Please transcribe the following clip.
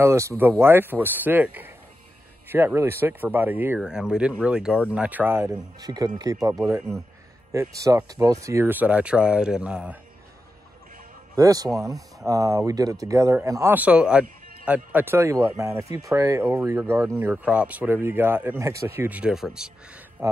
The wife was sick. She got really sick for about a year, and we didn't really garden. I tried, and she couldn't keep up with it, and it sucked both years that I tried. And this one, we did it together. And also, I tell you what, man, if you pray over your garden, your crops, whatever you got, it makes a huge difference.